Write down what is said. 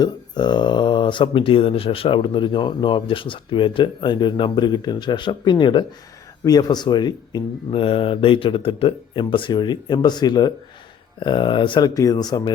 Submit ചെയ്തതിന് ശേഷം അവിടുന്ന് ഒരു no objection certificate, അതിന്റെ ഒരു നമ്പർ കിട്ടിയതിന് ശേഷം പിന്നീട് VFS വഴി ഡേറ്റ് എടുത്തിട്ട് എംബസി വഴി എംബസിയിൽ സെലക്ട് ചെയ്യുന്ന സമയത്ത്.